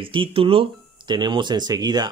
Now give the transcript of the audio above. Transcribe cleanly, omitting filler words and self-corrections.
El título, tenemos enseguida.